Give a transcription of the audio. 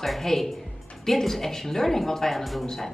Hey, dit is action learning wat wij aan het doen zijn.